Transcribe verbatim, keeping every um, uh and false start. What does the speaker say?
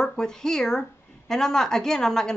Work with here. And I'm not, again, I'm not gonna